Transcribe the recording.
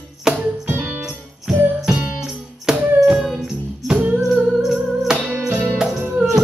You, you, you, you.